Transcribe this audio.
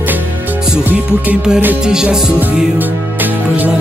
Sorri por quem para ti já sorriu, pois lá.